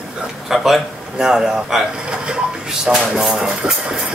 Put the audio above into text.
Can I play? No. Alright. You're so annoying.